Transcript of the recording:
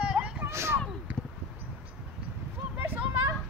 Kom op, Sommer.